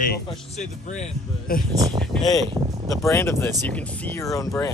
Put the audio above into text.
I don't know if I should say the brand, but... Hey, the brand of this, you can see your own brand.